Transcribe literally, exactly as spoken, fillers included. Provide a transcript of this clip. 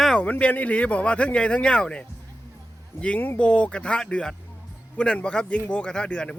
าวมันเบียนอีหลีบอกว่าทั้งใหญ่ทั้งยาวเนี่ย หญิงโบกระทะเดือด ผู้นั้นบ่ครับหญิงโบกระทะเดือดเนี่ย